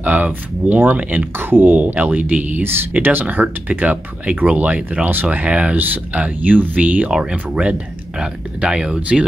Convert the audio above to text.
Of warm and cool LEDs. It doesn't hurt to pick up a grow light that also has UV or infrared diodes either.